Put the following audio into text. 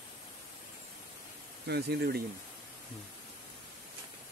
Scenery പിടിക്കുന്നു.